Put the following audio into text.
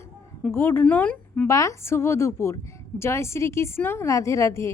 Good নুন বা শুভ দুপুর। জয় শ্রীকৃষ্ণ, রাধে রাধে।